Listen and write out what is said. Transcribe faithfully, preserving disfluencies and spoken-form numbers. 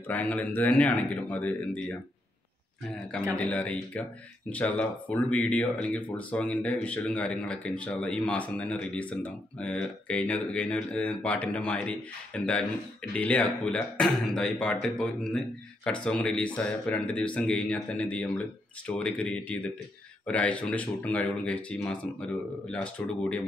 അഭിപ്രായങ്ങൾ എന്ത് തന്നെയാണെങ്കിലും അത് എന്ത് ചെയ്യാം, കമൻറ്റിൽ അറിയിക്കുക. ഇൻഷാല്ല ഫുൾ വീഡിയോ അല്ലെങ്കിൽ ഫുൾ സോങ്ങിന്റെ വിഷ്വലും കാര്യങ്ങളൊക്കെ ഇൻഷാല്ല ഈ മാസം തന്നെ റിലീസ് ഉണ്ടാവും. കഴിഞ്ഞ കഴിഞ്ഞ പാട്ടിന്റെ മാതിരി എന്തായാലും ഡിലേ ആക്കൂല. എന്താ ഈ പാട്ട് ഇപ്പോൾ ഇന്ന് കട്ട് സോങ് റിലീസായപ്പോൾ രണ്ട് ദിവസം കഴിഞ്ഞാൽ തന്നെ എന്ത് ചെയ്യും, നമ്മൾ സ്റ്റോറി ക്രിയേറ്റ് ചെയ്തിട്ട് ഒരാഴ്ച കൊണ്ട് ഷൂട്ടും കാര്യങ്ങളും കഴിച്ച് ഈ മാസം ഒരു ലാസ്റ്റോട് കൂടി.